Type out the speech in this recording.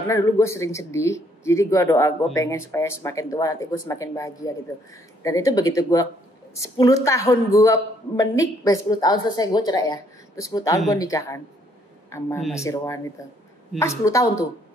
Karena dulu gue sering sedih, jadi gue doa gue pengen supaya semakin tua nanti gue semakin bahagia gitu. Dan itu begitu gue 10 tahun gue menik, 10 tahun selesai gue cerai ya. Terus 10 tahun gue nikah kan sama Mas Irwan itu. Pas 10 tahun tuh.